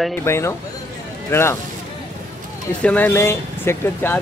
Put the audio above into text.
बहनों प्रणाम। इस समय मैं सेक्टर 4।